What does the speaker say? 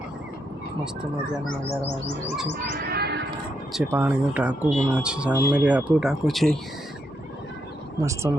મસ્ત મજાનો નજારો આવી રહ્યો છે. પાણીનું ટાંકું પણ છે સામે, આપણું ટાંકું છે મસ્ત.